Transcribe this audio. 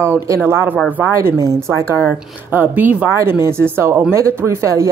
In a lot of our vitamins, like our B vitamins. And so omega-3 fatty